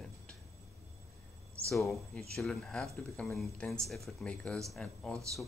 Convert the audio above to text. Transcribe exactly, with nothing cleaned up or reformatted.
So, your children have to become intense effort makers and also